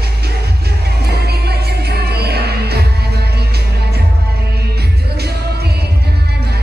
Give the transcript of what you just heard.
Jadi macam kami.